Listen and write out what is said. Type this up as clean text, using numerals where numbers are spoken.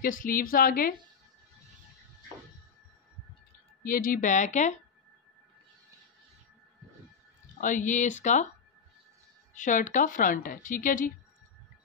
के स्लीव्स आ गए, ये जी बैक है और ये इसका शर्ट का फ्रंट है, ठीक है जी।